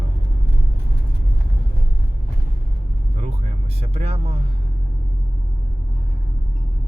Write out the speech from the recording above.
Рухаємося прямо.